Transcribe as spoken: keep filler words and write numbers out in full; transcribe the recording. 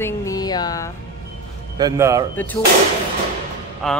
The uh, Then the the tool.